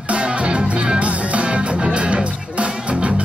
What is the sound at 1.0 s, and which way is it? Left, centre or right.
Music, right.